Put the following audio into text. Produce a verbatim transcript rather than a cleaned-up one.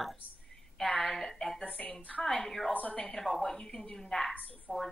And at the same time, you're also thinking about what you can do next for.